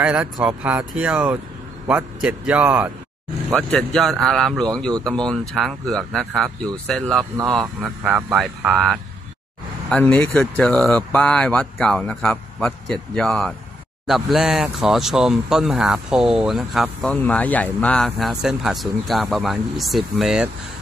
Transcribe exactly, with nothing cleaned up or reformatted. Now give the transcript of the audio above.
ไกด์รัฐขอพาเที่ยววัดเจ็ดยอด วัดเจ็ดยอดอารามหลวงอยู่ตำบลช้างเผือกนะครับ อยู่เส้นรอบนอกนะครับบายพาส อันนี้คือเจอป้ายวัดเก่านะครับ วัดเจ็ดยอดอันดับแรกขอชมต้นมหาโพธิ์นะครับ ต้นไม้ใหญ่มากนะเส้นผ่าศูนย์กลางประมาณ ยี่สิบ เมตร